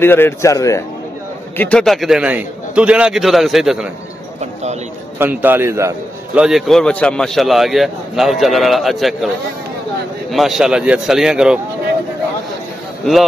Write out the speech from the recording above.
का रेट चल रहा है, कित्थों तक देना है? तू देना कित्थों तक, सही दसना। 45। 45,000। लो जी, एक और बच्चा माशाल्लाह आ गया, नाफ चलने वाला, चेक करो माशाल्लाह जी, तसलियां करो। लो।